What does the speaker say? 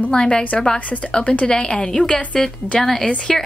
Blind bags or boxes to open today, and you guessed it, Jenna is here.